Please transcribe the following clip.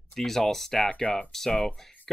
these all stack up. So